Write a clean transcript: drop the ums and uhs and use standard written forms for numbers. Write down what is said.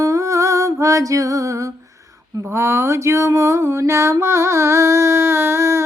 ভজ ভজ মন আমার।